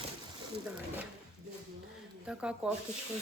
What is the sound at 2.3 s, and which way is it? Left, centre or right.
Coin, centre.